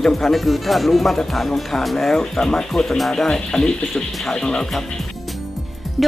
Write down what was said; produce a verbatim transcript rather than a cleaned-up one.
สำคัญก็คือถ้ารู้มาตรฐานของถ่านแล้วสามารถโฆษณาได้ อันนี้เป็นจุดขายของเราครับ